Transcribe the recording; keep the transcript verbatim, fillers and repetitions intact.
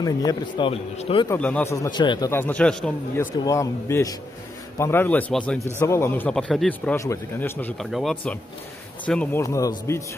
Не представлены. Что это для нас означает? Это означает, что если вам вещь понравилась, вас заинтересовала, нужно подходить, спрашивать и, конечно же, торговаться. Цену можно сбить.